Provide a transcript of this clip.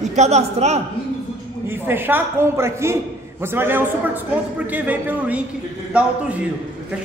E cadastrar e fechar a compra aqui, você vai ganhar um super desconto porque veio pelo link da Autogiro.